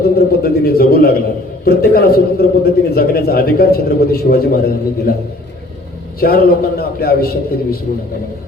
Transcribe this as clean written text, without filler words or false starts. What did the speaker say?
स्वतंत्र पद्धतीने जगू लागला. प्रत्येकाला स्वतंत्र पद्धतीने जगण्याचा अधिकार छत्रपती शिवाजी महाराजांनी दिला. चार लोकांना आपल्या आयुष्यात कधी विसरू नका.